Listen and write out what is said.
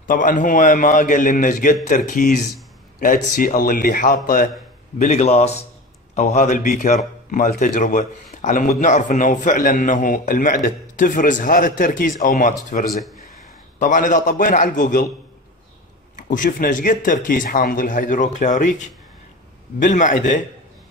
طبعا هو ما قال لنا إيش قد تركيز HCl اللي حاطه بال glass أو هذا ال beaker مال تجربه، على مود نعرف انه فعلا انه المعدة تفرز هذا التركيز أو ما تفرزه. طبعا إذا طبينا على جوجل وشفنا إيش قد تركيز حامض الهيدروكلوريك بالمعدة.